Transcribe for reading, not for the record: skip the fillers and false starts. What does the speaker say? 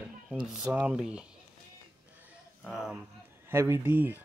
And Zombie. Heavy D.